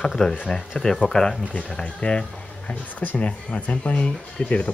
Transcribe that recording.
角度ですね、ちょっと横から見ていただいて、はい、少しね、前方に出ていると。